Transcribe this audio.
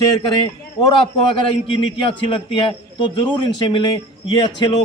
Share करें और आपको अगर इनकी नीतियाँ अच्छी लगती है तो ज़रूर इनसे मिलें, ये अच्छे लोग।